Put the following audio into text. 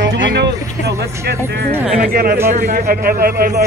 Do we know? No, let's get there. And again, I'd love to hear.